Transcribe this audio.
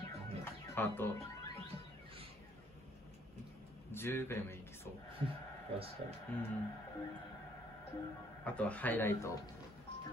パート10ぐらいまでいけそう。確かに。うん。あとはハイライト。